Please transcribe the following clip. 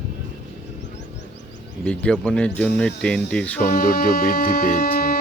বিজ্ঞাপনের জন্য ট্রেনটির সৌন্দর্য বৃদ্ধি পেয়েছে।